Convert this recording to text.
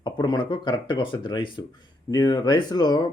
అప్పుడు మనకు కరెక్ట్గా వస్తుంది రైసు. రైస్లో.